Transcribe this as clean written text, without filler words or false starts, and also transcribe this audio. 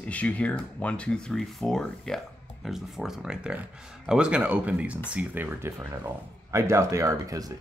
Issue here, 1, 2, 3, 4. Yeah, there's the fourth one right there. I was going to open these and see if they were different at all. I doubt they are because